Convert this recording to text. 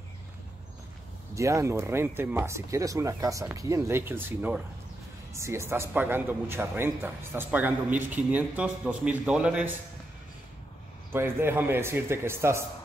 Ya no rente más. Si quieres una casa aquí en Lake Elsinore, si estás pagando mucha renta, estás pagando 1,500, $2,000, pues déjame decirte que estás